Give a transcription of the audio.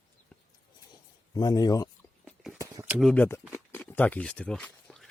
У мене його люблять так їсти. То.